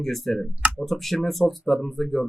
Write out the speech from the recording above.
Gösterelim. Oto pişirmeye sol tıkladığımızda gördüğünüz